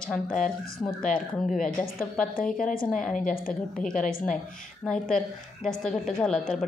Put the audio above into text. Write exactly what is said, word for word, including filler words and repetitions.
छान तयार स्मूथ तयार करून घेऊया. जास्त पातळही करायचं नाही आणि जास्त घट्टही करायचं नाही, नाहीतर जास्त घट्ट झाला तर.